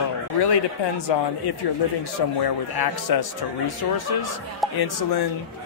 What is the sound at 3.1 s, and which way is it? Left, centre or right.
A man's voice, left.